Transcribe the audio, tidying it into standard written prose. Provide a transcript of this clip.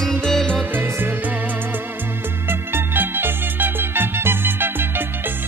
Lo traicionó.